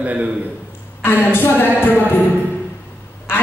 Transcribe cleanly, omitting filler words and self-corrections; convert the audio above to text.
Hallelujah. And I'm sure that probably.